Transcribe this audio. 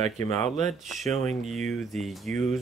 Vacuum outlet showing you the